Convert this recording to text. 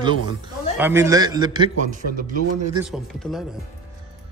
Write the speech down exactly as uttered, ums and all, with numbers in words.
Blue one. I mean, let, let pick one from the blue one or this one. Put the light on.